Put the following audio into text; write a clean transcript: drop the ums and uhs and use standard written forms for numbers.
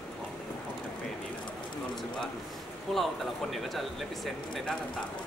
ของแคมเปญนี้นะครับผมก็รู้สึกว่าพวกเราแต่ละคนเนี่ยก็จะ represent ในด้านต่างๆของ